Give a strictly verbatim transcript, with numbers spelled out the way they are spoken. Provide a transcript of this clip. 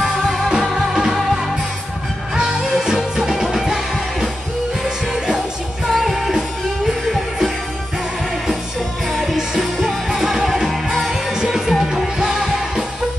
爱情做风台，不是头一摆，你拢总期待，请你想看觅。爱情做风台。